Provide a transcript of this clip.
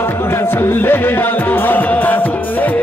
सल्ले अला।